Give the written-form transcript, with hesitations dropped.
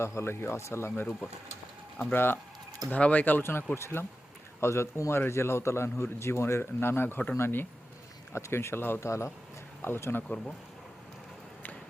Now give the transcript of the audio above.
আলাইহি আসাল্লামের উপর। আমরা ধারাবাহিক আলোচনা করছিলাম হযরত উমর রাদিয়াল্লাহু তাআলা আনহুর জীবনের নানা ঘটনা নিয়ে। আজকে ইনশাআল্লাহ তাআলা আলোচনা করব।